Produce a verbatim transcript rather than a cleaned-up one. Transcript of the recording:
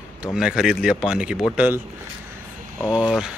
तो हमने ख़रीद लिया पानी की बोतल और।